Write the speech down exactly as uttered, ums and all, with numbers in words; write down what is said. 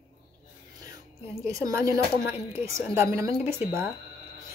Ayan guys, samahan nyo na kumain guys. So, ang dami naman guys, diba?